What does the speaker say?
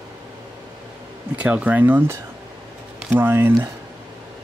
Mikael Granlund, Ryan.